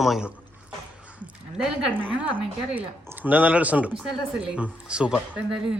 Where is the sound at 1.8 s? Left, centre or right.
Centre.